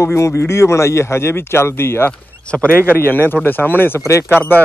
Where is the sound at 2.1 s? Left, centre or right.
Centre.